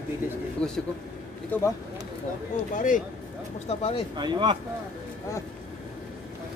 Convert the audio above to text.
Gusto ko. Ito ba? Oh, pare. Kumusta, pare? Aywa. Ah.